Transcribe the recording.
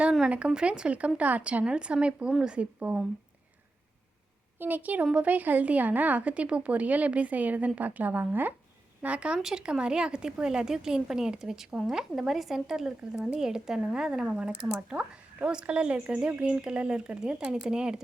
வணக்கம் friends, welcome to our channel சமைப்போம் ருசிப்போம். இன்றைக்கி ரொம்பவே ஹெல்த்தியான அகத்திப்பூ பொரியல் எப்படி செய்கிறதுன்னு பார்க்கலாம் வாங்க. நான் காமிச்சிருக்க மாதிரி அகத்திப்பூ எல்லாத்தையும் க்ளீன் பண்ணி எடுத்து வச்சுக்கோங்க. இந்த மாதிரி சென்டரில் இருக்கிறது வந்து எடுத்தணுங்க, அதை நம்ம வணக்க மாட்டோம். ரோஸ் கலரில் இருக்கிறதையும் க்ரீன் கலரில் இருக்கிறதையும் தனித்தனியாக எடுத்து